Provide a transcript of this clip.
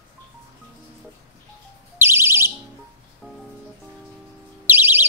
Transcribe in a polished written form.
(no speech)